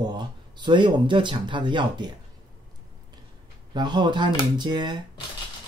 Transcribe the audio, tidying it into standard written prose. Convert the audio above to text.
所以我们就抢它的要点。然后它连接。